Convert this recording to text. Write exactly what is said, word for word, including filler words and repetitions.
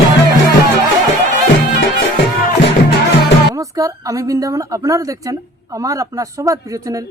নমস্কার, আমি বৃন্দাবন, আপনারা দেখছেন আমার আপনার সবার প্রিয় চ্যানেল।